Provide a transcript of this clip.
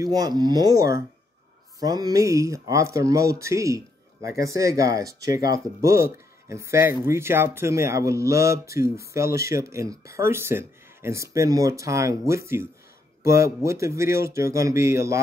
You want more from me, Arthur Motee, like I said, guys, check out the book. In fact, reach out to me. I would love to fellowship in person and spend more time with you. But with the videos, there are going to be a lot.